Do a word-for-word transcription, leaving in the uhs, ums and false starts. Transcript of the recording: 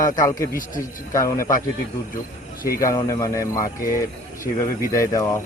কালকে বৃষ্টির কারণে প্রাকৃতিক দুর্যোগ, সেই কারণে মানে মাকে সেইভাবে বিদায় দেওয়া।